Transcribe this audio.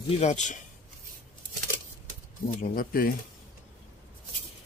Widać. Może lepiej.